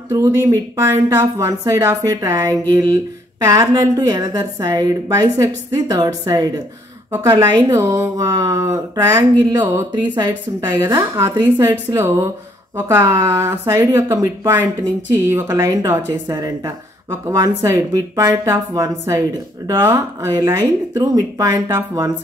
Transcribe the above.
Through the mid point of one side of a triangle parallel to another side bisects the third side. ఒక line ట్రయాంగిల్లో three sides ఉంటాయి కదా, ఆ three సైడ్స్లో ఒక side యొక్క mid point నుంచి ఒక line draw చేశారంట. ఒక one side, mid point of one side, draw a line through mid point of one.